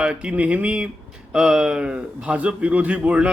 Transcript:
ती नेहमी भाजप विरोधी बोलणार.